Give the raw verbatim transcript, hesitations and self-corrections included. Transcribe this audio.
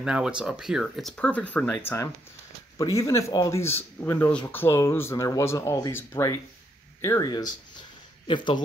Now it's up here. It's perfect for nighttime, but even if all these windows were closed and there wasn't all these bright areas, if the